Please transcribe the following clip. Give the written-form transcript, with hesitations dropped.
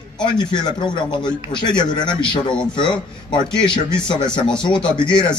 Annyiféle program van, hogy most egyelőre nem is sorolom föl, majd később visszaveszem a szót, addig érezz.